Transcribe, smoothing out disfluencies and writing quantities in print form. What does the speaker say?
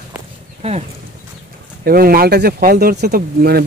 হ্যাঁ, এবং মালটা যে ফল ধরছে তো মানে।